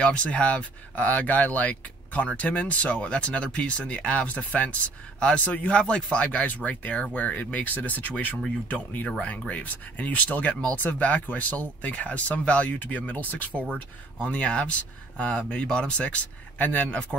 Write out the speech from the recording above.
Obviously have a guy like Connor Timmins, so that's another piece in the Avs defense. So you have like five guys right there where it makes it a situation where you don't need a Ryan Graves. And you still get Maltsev back, who I still think has some value to be a middle six forward on the Avs, maybe bottom six. And then, of course,